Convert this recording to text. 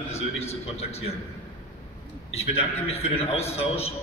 Persönlich zu kontaktieren. Ich bedanke mich für den Austausch.